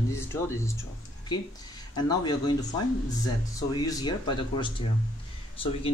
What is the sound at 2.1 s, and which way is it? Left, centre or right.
Speech, centre.